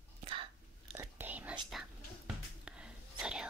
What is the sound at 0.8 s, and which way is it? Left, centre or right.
Whispering, centre.